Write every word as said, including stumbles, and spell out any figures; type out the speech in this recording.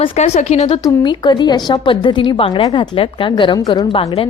नमस्कार सखीनो, तर तुम्ही कधी अशा पद्धतीने बांगड्या घातल्यात का गरम करून बांगड्या?